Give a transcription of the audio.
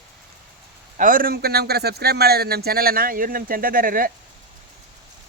ಅವ್ರು ನಮ್ಮ ಕಡೆ ಸಬ್ಸ್ಕ್ರೈಬ್ ಮಾಡ್ಯಾರ ನಮ್ಮ ಚಾನಲನ್ನ. ಇವ್ರು ನಮ್ಮ ಚಂದಾದಾರರು.